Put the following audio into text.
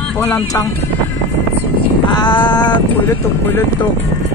Pawn lam tang. A pui lutuk pui lutuk.